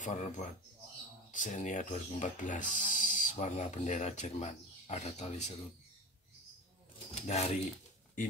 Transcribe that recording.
Cover buat Xenia 2014, warna bendera Jerman, ada tali serut dari.